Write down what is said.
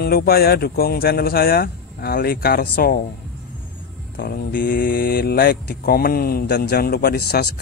Lupa ya dukung channel saya Ali Karso. Tolong di like, di komen, dan jangan lupa di subscribe.